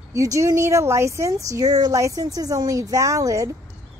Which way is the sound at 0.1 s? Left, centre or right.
Right.